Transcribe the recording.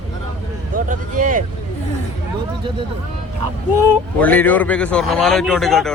പുള്ളി 20 റുപ്യക്ക് സ്വർണ്ണമാല ഇട്ടുകൊണ്ട് കേട്ടോ.